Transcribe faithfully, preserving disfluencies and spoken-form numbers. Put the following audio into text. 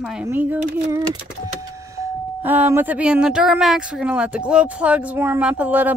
My amigo here. Um, with it being the Duramax, we're gonna let the glow plugs warm up a little.